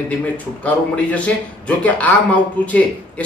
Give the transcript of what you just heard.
ધીમે છુટકારો મળી જશે. જો કે આ માવઠું છે એ